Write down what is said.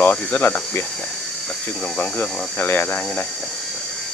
Đó thì rất là đặc biệt này, đặc trưng dòng Giáng Hương nó thè lè ra như này.